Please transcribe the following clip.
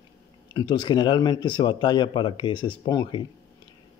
Entonces generalmente se batalla para que se esponje.